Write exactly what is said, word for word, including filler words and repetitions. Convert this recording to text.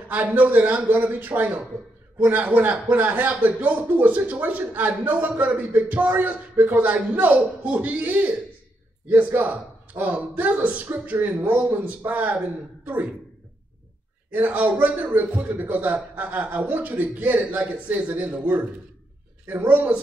I know that I'm gonna be triumphant. When I, when I, when I have to go through a situation, I know I'm gonna be victorious because I know who he is. Yes, God. Um, there's a scripture in Romans five and three. And I'll run that real quickly because I, I, I want you to get it like it says it in the Word. In Romans